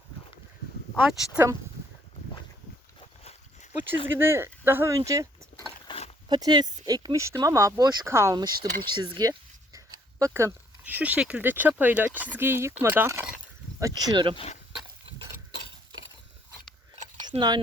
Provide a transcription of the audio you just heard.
Açtım. Bu çizgide daha önce patates ekmiştim ama boş kalmıştı bu çizgi. Bakın şu şekilde çapayla çizgiyi yıkmadan açıyorum. Şunlar.